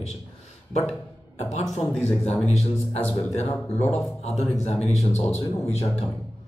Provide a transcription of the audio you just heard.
But apart from these examinations as well, there are a lot of other examinations also, which are coming.